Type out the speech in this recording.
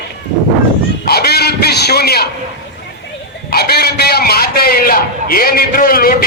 ಅಭಿವೃದ್ಧಿ ಶೂನ್ಯ, ಅಭಿವೃದ್ಧಿಯ ಮಾತೇ ಇಲ್ಲ, ಏನಿದ್ರು ಲೂಟಿ.